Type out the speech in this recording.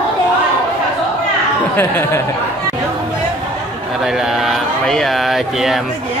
Ở đây là mấy chị em.